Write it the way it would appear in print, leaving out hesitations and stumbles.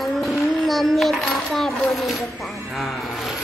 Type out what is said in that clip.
Mummy papa बोनी के साथ। हाँ।